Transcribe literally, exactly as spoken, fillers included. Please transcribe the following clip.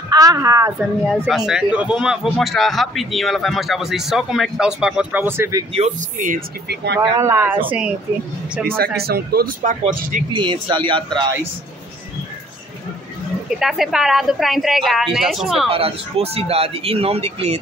Arrasa, minha gente. Tá certo? Eu vou, vou mostrar rapidinho, ela vai mostrar pra vocês só como é que tá os pacotes pra você ver de outros clientes que ficam aqui atrás, Bora lá, ó. Gente. Deixa eu mostrar. Isso aqui são todos os pacotes de clientes ali atrás. Que tá separado pra entregar, né, aqui já são João? Separados por cidade e nome de cliente.